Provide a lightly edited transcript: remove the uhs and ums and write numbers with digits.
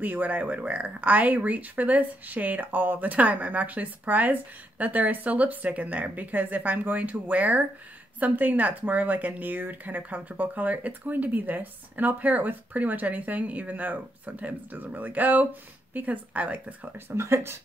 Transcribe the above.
What I would wear. I reach for this shade all the time. I'm actually surprised that there is still lipstick in there, because if I'm going to wear something that's more of like a nude kind of comfortable color, it's going to be this. And I'll pair it with pretty much anything, even though sometimes it doesn't really go, because I like this color so much.